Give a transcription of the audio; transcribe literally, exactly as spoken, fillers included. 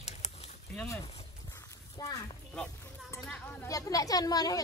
ទៀងនេះ ចាយ៉ាធ្លាក់ចិនមកនេះ។